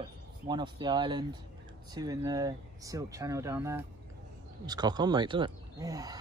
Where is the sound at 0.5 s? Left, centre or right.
Centre.